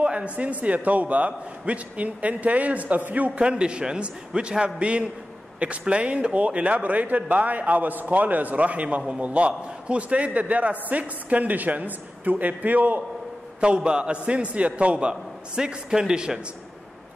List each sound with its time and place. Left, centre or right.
0.0 s a man's voice: right
13.6 s a man's voice: centre